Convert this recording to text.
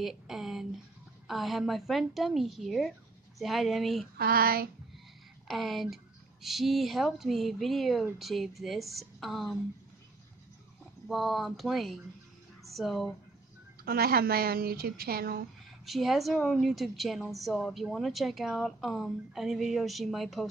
And I have my friend Demi here. Say hi, Demi. Hi. And she helped me videotape this while I'm playing. So, and I have my own YouTube channel. She has her own YouTube channel, so if you want to check out any videos she might post.